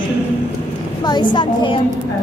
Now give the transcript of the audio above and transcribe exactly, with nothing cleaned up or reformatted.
Mo stand here.